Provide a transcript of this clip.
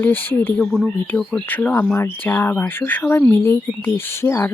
এসেছি, এদিকে বুনু ভিডিও করছিল, আমার যা ভাসুর সবাই মিলেই কিন্তু এসছি। আর।